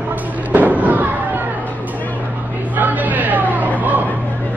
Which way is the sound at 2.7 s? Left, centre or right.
Right.